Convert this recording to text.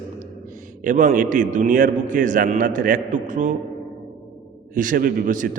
এবং এটি দুনিয়ার বুকে জান্নাতের এক টুকরো হিসেবে বিবেচিত।